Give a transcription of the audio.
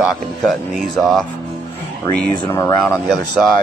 And cutting these off, reusing them around on the other side.